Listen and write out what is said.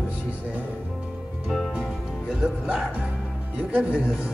She said, you look like you could.